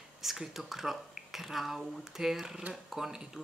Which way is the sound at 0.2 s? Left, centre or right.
Centre.